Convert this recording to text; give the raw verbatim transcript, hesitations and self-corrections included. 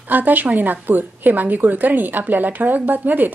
आकाशवाणी नागपूर. हेमांगी कुलकर्णी आपल्याला ठळक बातम्या देत.